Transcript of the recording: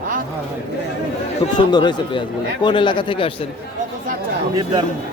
খুব সুন্দর হয়েছে পেঁয়াজগুলো। কোন এলাকা থেকে আসছেন?